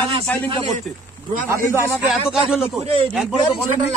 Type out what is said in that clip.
ফাইলিংটা করতে। আপনি তো আমাকে এত কাজ হলো তো একবারও তো বলেননি।